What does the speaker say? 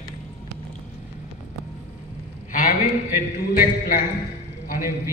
Having a two-leg plank on a